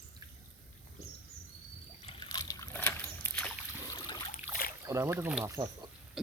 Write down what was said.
ওটার মধ্যে খুব মাছ আছে।